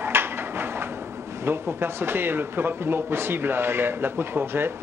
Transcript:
Donc pour faire sauter le plus rapidement possible la peau de courgette,